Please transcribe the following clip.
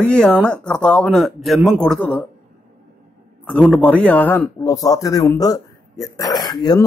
മറിയയാണ് കർത്താവിന് ജന്മം കൊടുത്തത്, അതുകൊണ്ട് മറിയയാകാൻ ഉള്ള സാധ്യതയുണ്ട് എന്ന്.